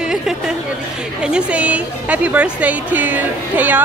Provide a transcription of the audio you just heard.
Can you say happy birthday to Taeyeon?